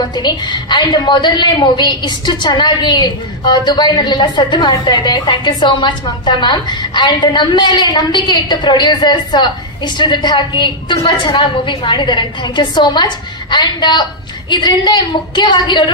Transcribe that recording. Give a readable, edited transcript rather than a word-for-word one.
And ಮೊದಲನೇ movie ಇಷ್ಟು ಚೆನ್ನಾಗಿ ದುಬೈನಲ್ಲೆಲ್ಲ ಸದ್ದು ಮಾಡ್ತಾ ಇದೆ. Thank you so much, Mamata ma'am. And ನಮ್ಮ ಮೇಲೆ ನಂಬಿಕೆ ಇಟ್ಟು ಪ್ರೊಡ್ಯೂಸರ್ಸ್ ಇಷ್ಟು ದುಡ್ಡು ಹಾಕಿ ತುಂಬಾ ಚೆನ್ನಾಗಿ ಮೂವಿ ಮಾಡಿದ್ದಾರೆ. Thank you so much. And ಇದರಿಂದ ಮುಖ್ಯವಾಗಿರೋರು.